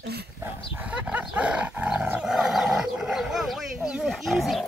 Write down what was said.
Whoa, whoa, whoa, whoa, whoa, whoa, wait, easy, easy.